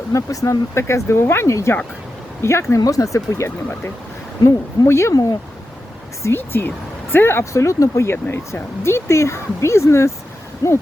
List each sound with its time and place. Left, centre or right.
0.1 s speech: left
4.4 s a woman's voice: left
4.9 s speech: left
6.2 s speech: left
8.1 s a woman's voice: left